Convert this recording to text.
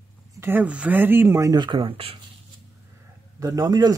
It have very minor current. The nominal